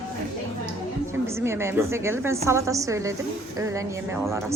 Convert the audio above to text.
Şimdi bizim yemeğimiz de gelir. Ben salata söyledim. Öğlen yemeği olarak.